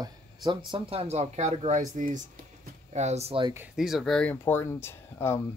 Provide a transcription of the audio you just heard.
Sometimes I'll categorize these as like, these are very important.